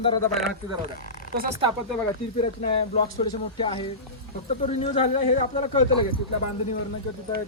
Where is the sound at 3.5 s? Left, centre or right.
Centre.